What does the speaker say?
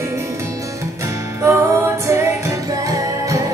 Oh, take me back.